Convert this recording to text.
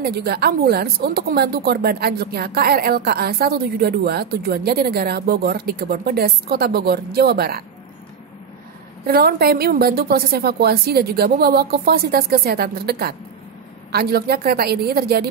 Dan juga ambulans untuk membantu korban anjloknya KRL KA 1722 tujuan Jatinegara Bogor di Kebon Pedes, Kota Bogor, Jawa Barat. Relawan PMI membantu proses evakuasi dan juga membawa ke fasilitas kesehatan terdekat. Anjloknya kereta ini terjadi